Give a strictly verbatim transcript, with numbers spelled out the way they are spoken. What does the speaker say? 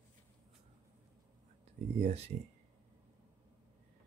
Esto iría así.